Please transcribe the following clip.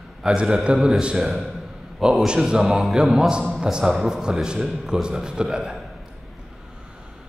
Ajrata bilishi va o'sha zamonga mos tasarruf qilishi ko'zda tutiladi.